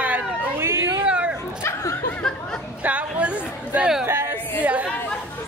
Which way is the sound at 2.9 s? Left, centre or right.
Centre.